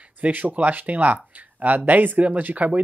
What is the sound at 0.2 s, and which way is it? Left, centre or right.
Speech, right.